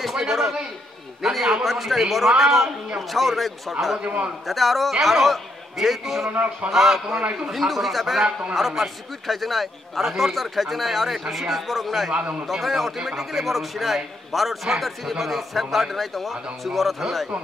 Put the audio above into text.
Desh ni borok, nini Pakistan ni borok tebo utsaho rwnai sorkar. Jate aro jehetu Hindu hisabe aro persecute khlaijaknai, aro torture khlaijaknai, aro atrocities borok wngnai, tokhe automatically borok sinai, Bharat sorkar chini bagwi safeguard rwnai tongo, chwng oro thangnai.